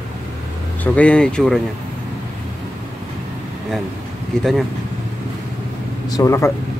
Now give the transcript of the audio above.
So, ganyan yung itsura niya. Ayan. Kita niyo. So,